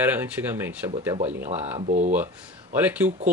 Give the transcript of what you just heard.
Era antigamente. Já botei a bolinha lá, boa. Olha aqui o